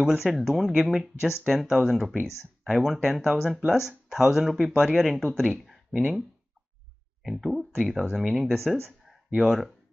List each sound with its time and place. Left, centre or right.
0.0 s speech: centre
5.7 s speech: centre
7.2 s speech: centre